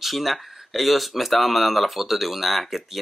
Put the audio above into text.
China. Ellos me estaban mandando la foto de una que tiene.